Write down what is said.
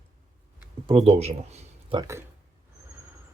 Продовжимо. Так.